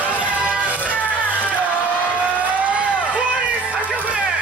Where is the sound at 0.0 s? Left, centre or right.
Right.